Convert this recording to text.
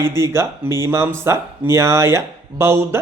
വൈദിക, മീമാംസ, ന്യായ, ബൗദ്ധ.